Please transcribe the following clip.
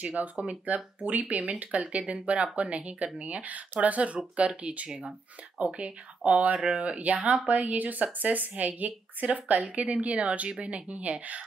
उसको, मतलब पूरी पेमेंट कल के दिन पर आपको नहीं करनी है, थोड़ा सा रुक कर कीजिएगा। ओके, और यहाँ पर ये जो सक्सेस है ये सिर्फ कल के दिन की एनर्जी पे नहीं है।